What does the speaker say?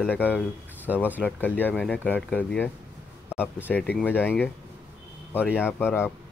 का server select कर लिया मैंने, कनेक्ट कर दिया है। आप सेटिंग में जाएंगे और यहाँ पर आप।